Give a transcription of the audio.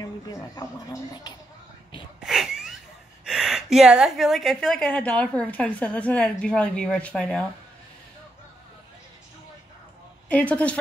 We'd be like, I want to lick it. Yeah, I feel like I had dollar for every time you said that's when I'd probably be rich by now. And it took us.